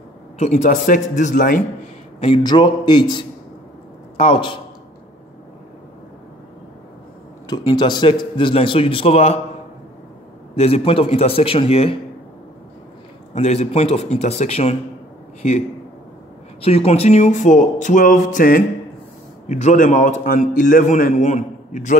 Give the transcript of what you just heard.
to intersect this line, and you draw 8 out to intersect this line. So you discover there's a point of intersection here, and there is a point of intersection here. So you continue for 12, 10, you draw them out, and 11 and 1, you draw